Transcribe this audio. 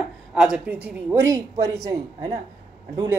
आज पृथ्वी वरिपरि चाहिँ हैन डुले।